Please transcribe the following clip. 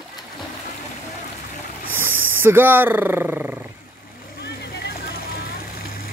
Segar.